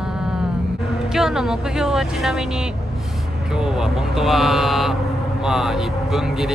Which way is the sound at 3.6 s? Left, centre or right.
Centre.